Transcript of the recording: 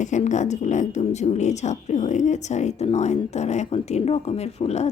দেখেন গাছগুলো একদম ঝুলিয়ে ঝাপড়ে হয়ে গেছে। আর এই তো নয়নতারা, এখন 3 রকমের ফুল।